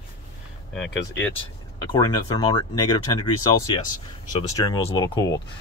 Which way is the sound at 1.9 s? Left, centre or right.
Centre.